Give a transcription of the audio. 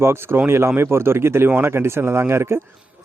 Box, crown எல்லாமே பொறுத்த வரைக்கும் தெளிவான கண்டிஷனில் தாங்க இருக்குது.